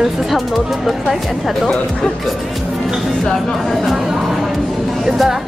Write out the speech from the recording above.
This is how Mildred looks like and Tetel. I've not heard that. Is that